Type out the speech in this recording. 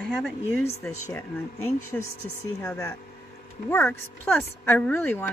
I haven't used this yet, and I'm anxious to see how that works. Plus, I really want